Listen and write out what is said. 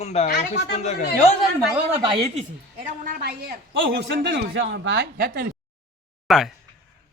Office কোন জায়গায়? এও জানি না, ও আমার ভাইয়ে দিছে। এটা ওনার ভাইয়ের। ও হুসেন দেন, হুসেন আমার ভাই, হ্যাঁ।